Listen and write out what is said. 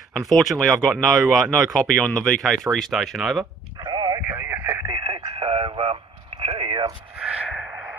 Unfortunately, I've got no copy on the VK3 station, over. Oh, okay, you're 56, so, gee,